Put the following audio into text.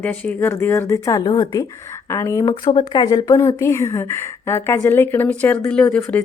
अशी गर्दी गर्दी चालू होती आणि मग सोबत काजल पण होती. काजलला इकडं मी चेअर दिली होती फ्रीज.